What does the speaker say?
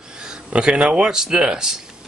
Okay, now watch this.